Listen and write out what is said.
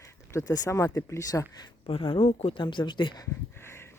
Тобто це сама тепліша пора року, там завжди.